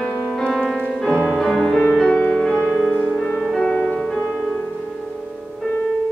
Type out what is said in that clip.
(no speech)